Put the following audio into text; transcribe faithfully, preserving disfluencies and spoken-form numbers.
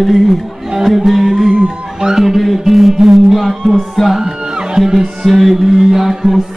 Li, kenbe li, kenbe doudou a konsa, kenbe cheri a konsa.